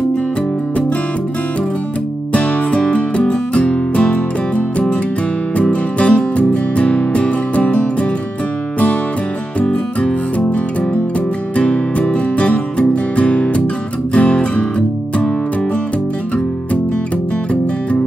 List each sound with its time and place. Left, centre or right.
2.3 s music: left
9.6 s music: left